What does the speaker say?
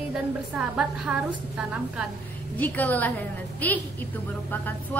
Dan bersahabat harus ditanamkan. Jika lelah dan letih, itu merupakan suatu